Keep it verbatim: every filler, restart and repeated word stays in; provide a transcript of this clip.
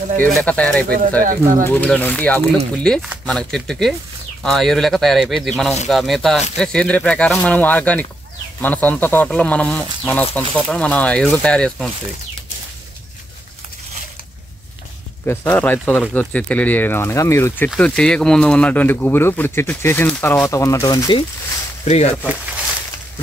ఎరువు లెక్క తయారైపోయింది సార్. ఇది భూమిలో నుండి ఆకులు కుళ్ళి మనకు చెట్టుకి ఎరువు లెక్క తయారైపోయింది. మనం ఇంకా మిగతా అంటే సేంద్రియ ప్రకారం మనం ఆర్గానిక్ మన సొంత తోటలో మనం మన సొంత తోటలో మనం ఎరువులు తయారు చేసుకుంటుంది. ఓకే సార్, రైతు సోదరులకు వచ్చి తెలియజేయడం అనగా మీరు చెట్టు చేయకముందు ఉన్నటువంటి గుబురు ఇప్పుడు చెట్టు చేసిన తర్వాత ఉన్నటువంటి ఫ్రీగా.